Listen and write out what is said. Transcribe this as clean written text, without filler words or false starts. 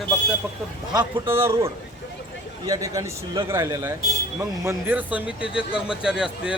बघताय, फक्त 10 फुटाचा रोड या ठिकाणी शिल्लक राहिलेला आहे. मग मंदिर समितीचे कर्मचारी असतील.